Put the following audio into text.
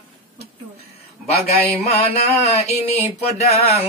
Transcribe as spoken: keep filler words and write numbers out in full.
Bagaimana ini pedang?